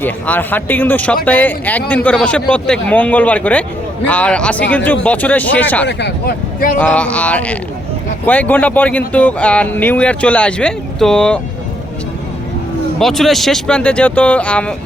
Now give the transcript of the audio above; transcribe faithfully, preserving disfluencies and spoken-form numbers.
আর হাটটি কিন্তু সপ্তাহে একদিন করে বসে, প্রত্যেক মঙ্গলবার করে। আর আজকে কিন্তু বছরের শেষ হাট, আহ, আর কয়েক ঘন্টা পর কিন্তু নিউ ইয়ার চলে আসবে। তো বছরের শেষ প্রান্তে যেহেতু আম,